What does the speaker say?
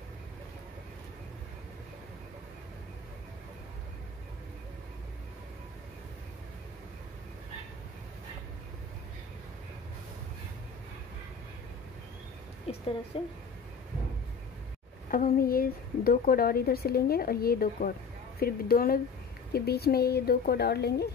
इस तरह से। अब हम ये दो कॉर्ड और इधर से लेंगे और ये दो कॉर्ड, फिर दोनों के बीच में ये दो कॉर्ड और लेंगे।